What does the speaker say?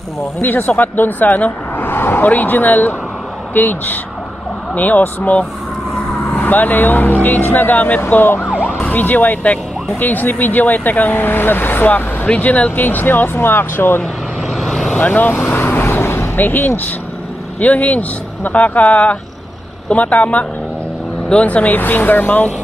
Hindi siya sukat doon sa ano, original cage ni Osmo. Bale, yung cage na gamit ko, PGY Tech. Yung cage ni PGY Tech ang nag-swak. Original cage ni Osmo Action, ano, may hinge. Yung hinge, tumatama doon sa may finger mount.